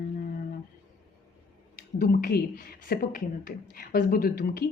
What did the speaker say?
думки все покинути. У вас будуть думки.